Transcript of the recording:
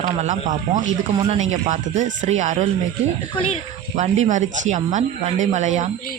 எல்லாம் பார்ப்போம். இதுக்கு முன்னே நீங்கள் பார்த்தது ஸ்ரீ அருள்மிகு வண்டிமரிச்சி அம்மன் வண்டிமலையான்.